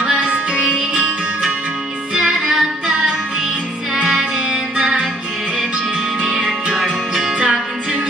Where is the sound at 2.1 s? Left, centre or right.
Right.